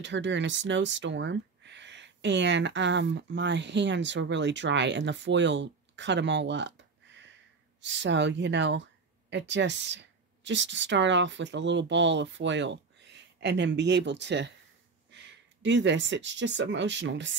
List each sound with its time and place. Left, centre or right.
0.0 s speech: right